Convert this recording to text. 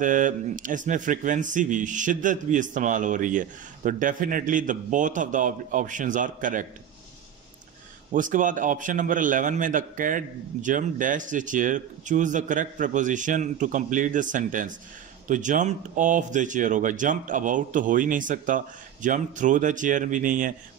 इसमें फ्रिक्वेंसी भी, शिद्दत भी इस्तेमाल हो रही है, तो definitely the both of the options are correct. उसके बाद ऑप्शन नंबर 11 में the cat jump dash the chair, choose the correct preposition to complete the sentence. तो jumped of the chair होगा, जम्प्ड अबाउट तो हो ही नहीं सकता, jumped through the chair भी नहीं है।